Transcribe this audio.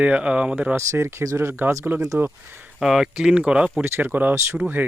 আমাদের রাজশাহীর খেজুরের গাছগুলো কিন্তু ক্লিন করা, পরিষ্কার করা শুরু হয়ে।